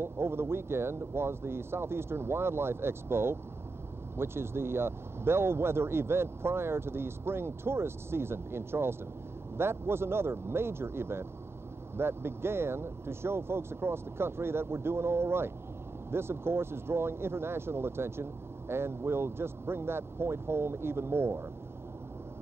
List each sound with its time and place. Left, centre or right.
0.0 s speech: right